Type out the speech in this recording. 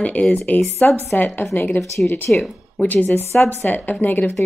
Is a subset of -2 to 2, which is a subset of -3.